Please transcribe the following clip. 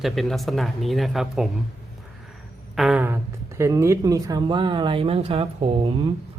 จะเป็นลักษณะนี้นะครับผม เทนนิสมีคำว่าอะไรมั่งครับผม